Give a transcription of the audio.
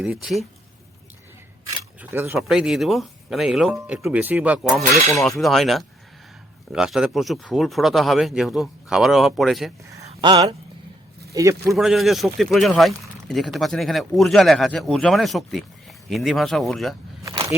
দিচ্ছি, সত্যি কথা সবটাই দিয়ে দেবো, কেন এগুলো একটু বেশি বা কম হলে কোনো অসুবিধা হয় না। গাছটাতে প্রচুর ফুল ফোটাতে হবে, যেহেতু খাবারের অভাব পড়েছে। আর এই যে ফুল ফোটার জন্য যে শক্তি প্রয়োজন হয়, এই দেখতে পাচ্ছেন এখানে ঊর্জা লেখা আছে, ঊর্জা মানে শক্তি, হিন্দি ভাষা ঊর্জা। এই